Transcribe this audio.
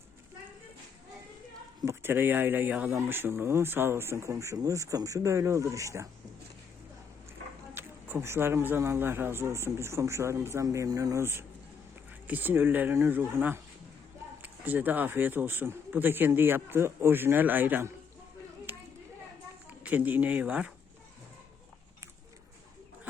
Bak tereyağıyla yağlamış onu. Sağ olsun komşumuz. Komşu böyle olur işte. Komşularımızdan Allah razı olsun. Biz komşularımızdan memnunuz. Gitsin ölülerinin ruhuna. Bize de afiyet olsun. Bu da kendi yaptığı orijinal ayran. Kendi ineği var.